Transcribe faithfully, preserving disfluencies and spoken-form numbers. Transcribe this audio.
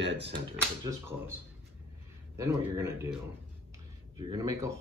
Dead center, but just close. Then what you're gonna do is you're gonna make a